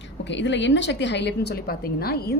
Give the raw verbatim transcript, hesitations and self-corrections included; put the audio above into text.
okay, இதில் என்ன சக்தி ஹைலைட்னு சொல்லி பார்த்தீங்கன்னா,